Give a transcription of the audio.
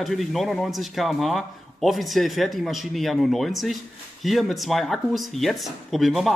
Natürlich 99 km/h. Offiziell fährt die Maschine ja nur 90. Hier mit zwei Akkus. Jetzt probieren wir mal.